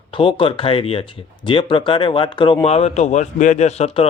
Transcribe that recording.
ઠોકર ખાઈ રહ્યા છે. જે પ્રકારે વાત કરવામાં આવે તો વર્ષ 2017.